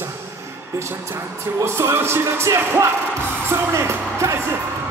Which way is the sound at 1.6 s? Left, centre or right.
Right.